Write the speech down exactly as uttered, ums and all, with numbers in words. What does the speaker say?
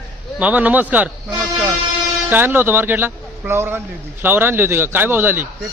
मामा नमस्कार. नमस्कार. काय आणलं होतं मार्केटला? फ्लावर आणली होती. फ्लावर आणली होती का? काय भाव झाली?